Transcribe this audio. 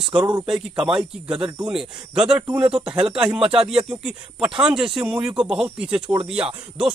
करोड़ रुपए की कमाई की गदर 2 ने। गदर 2 ने तो तहलका ही मचा दिया, क्योंकि पठान जैसी मूवी को बहुत पीछे छोड़ दिया।